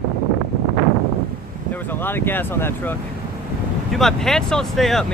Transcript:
There was a lot of gas on that truck. Dude, my pants don't stay up, man.